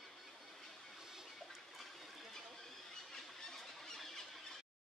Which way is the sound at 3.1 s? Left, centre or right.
Centre.